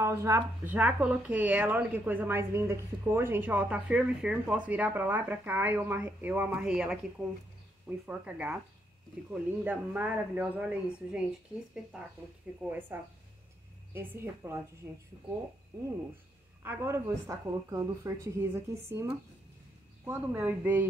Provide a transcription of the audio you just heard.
Já coloquei ela, olha que coisa mais linda que ficou, gente, ó, tá firme, firme, posso virar pra lá e pra cá. Eu amarrei ela aqui com um enforca-gato. Ficou linda, maravilhosa, olha isso, gente, que espetáculo que ficou esse replante, gente, ficou um luxo. Agora eu vou estar colocando o fertiliza aqui em cima. Quando o meu eBay